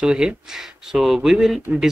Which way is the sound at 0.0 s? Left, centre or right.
Centre.